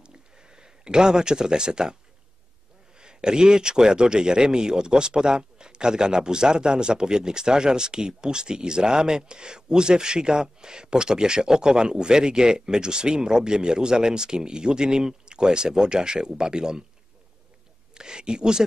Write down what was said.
Glava 40. Riječ koja dođe Jeremiji od Gospoda, kad ga Nabuzardan, zapovjednik stražarski, pusti iz Rame, uzevši ga, pošto bješe okovan u verige među svim robljem jeruzalemskim i Judinim, koje se vođaše u Babilon. I uzev